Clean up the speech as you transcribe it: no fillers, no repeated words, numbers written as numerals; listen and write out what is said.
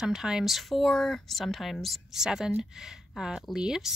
Sometimes 4, sometimes 7 leaves.